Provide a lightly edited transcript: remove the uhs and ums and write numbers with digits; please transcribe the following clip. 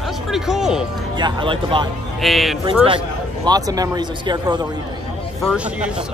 That's pretty cool. Yeah, I like the vibe. And brings back lots of memories of Scarecrow the Reaper. First use